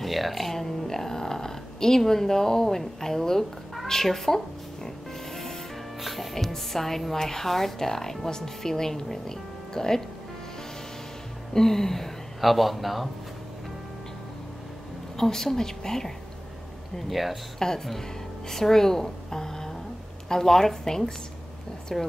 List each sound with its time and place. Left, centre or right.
0.0 s a woman's voice: centre
4.8 s music: centre
5.9 s music: centre
6.3 s a woman's voice: centre
11.5 s speech: centre
15.1 s a woman's voice: centre
17.1 s speech: centre
17.6 s a woman's voice: centre